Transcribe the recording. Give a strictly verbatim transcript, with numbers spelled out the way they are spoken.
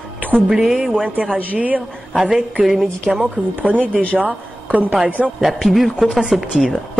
Troubler ou interagir avec les médicaments que vous prenez déjà, comme par exemple la pilule contraceptive.